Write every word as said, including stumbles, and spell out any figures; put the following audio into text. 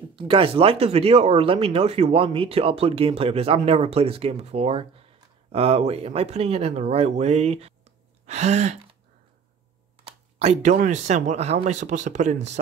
Guys, like the video or let me know if you want me to upload gameplay of this. I've never played this game before. Uh, wait, am I putting it in the right way? Huh? I don't understand. What? How am I supposed to put it inside?